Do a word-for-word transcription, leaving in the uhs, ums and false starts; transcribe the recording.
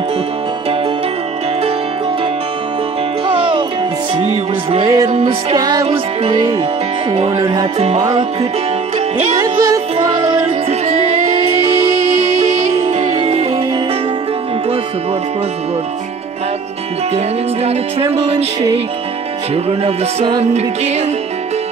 Oh. The sea was red and the sky was gray. I wondered how tomorrow could ever follow today. What's the what's what's what's the canyons and the tremble and shake. Children of the sun begin.